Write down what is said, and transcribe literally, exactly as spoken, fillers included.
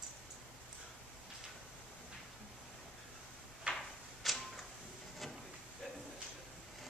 (no speech)